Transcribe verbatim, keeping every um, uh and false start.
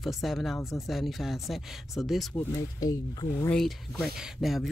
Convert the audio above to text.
For seven dollars and seventy-five cents. So this would make a great, great. Now, if you